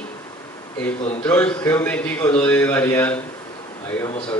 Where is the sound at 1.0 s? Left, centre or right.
Left.